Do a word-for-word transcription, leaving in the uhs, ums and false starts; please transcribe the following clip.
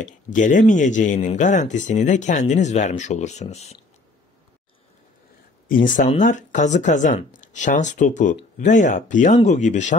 Gelemeyeceğinin garantisini de kendiniz vermiş olursunuz. İnsanlar kazı kazan, şans topu veya piyango gibi şans